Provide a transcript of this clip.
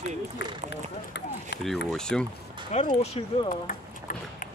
3-8. Хороший, да.